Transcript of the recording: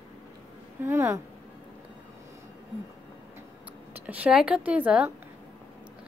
I don't know. Should I cut these up?